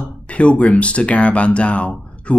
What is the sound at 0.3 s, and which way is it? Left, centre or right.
Speech, left.